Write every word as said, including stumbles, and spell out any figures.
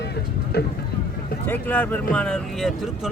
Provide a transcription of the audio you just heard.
சேக்கிழார் பெருமான் அருளிய திருத்தொண்ட.